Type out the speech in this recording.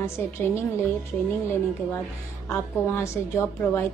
से ट्रेनिंग ले, ट्रेनिंग लेने के बाद आपको वहाँ से जॉब प्रोवाइड।